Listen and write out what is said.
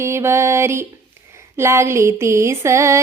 बरी. लागली ती.